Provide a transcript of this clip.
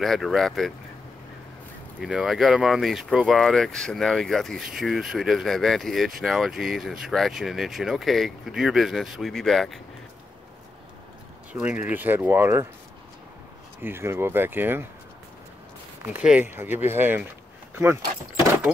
I had to wrap it. You know, I got him on these probiotics, and now he got these chews so he doesn't have anti-itch and allergies and scratching and itching. Okay, do your business. We'll be back. Surinder just had water. He's going to go back in. Okay, I'll give you a hand. Come on. Oh.